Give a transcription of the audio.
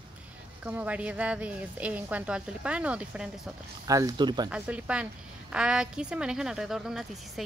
Como variedades en cuanto al tulipán o diferentes otras. Al tulipán. Al tulipán. Aquí se manejan alrededor de unas 16.